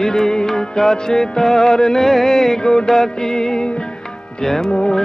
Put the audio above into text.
কাছে তার নেই গো ডাকি যেমন।